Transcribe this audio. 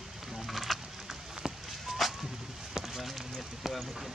បាននេះមានទៅមួយទៀត។